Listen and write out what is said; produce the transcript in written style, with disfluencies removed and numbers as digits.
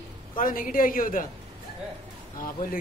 काले नेगेटिव आई गयो उधर। हाँ, बोलो।